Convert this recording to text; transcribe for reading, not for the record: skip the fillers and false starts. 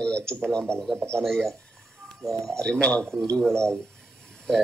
Jubbaland baa laga baqanaya. Waa arrimahan ku yidhi, walaal.